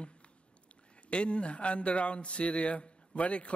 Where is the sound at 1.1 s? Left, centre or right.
Left.